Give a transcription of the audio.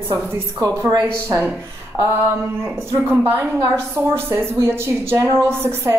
Of this cooperation. Through combining our sources, we achieved general success.